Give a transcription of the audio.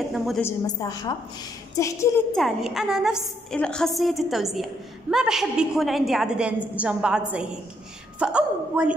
نموذج المساحة تحكي لي التالي: أنا نفس خاصية التوزيع، ما بحب يكون عندي عددين جنب بعض زي هيك، فأول.